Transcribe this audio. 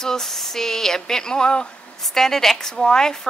We'll see a bit more standard XY.